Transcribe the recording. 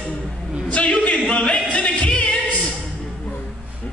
So you can relate to the kids.